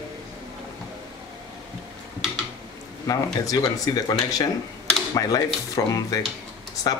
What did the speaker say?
Now, as you can see the connection, my life from the sub.